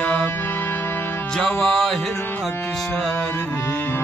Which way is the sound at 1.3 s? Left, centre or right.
Centre.